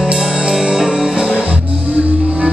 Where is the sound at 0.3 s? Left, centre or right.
Right.